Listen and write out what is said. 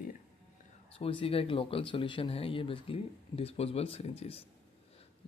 सो इसी का एक लोकल सॉल्यूशन है ये basically disposable syringes.